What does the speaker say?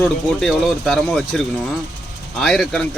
Road போட்டு எவ்வளோ ஒரு தரமாக வச்சுருக்கணும். ஆயிரக்கணக்கான.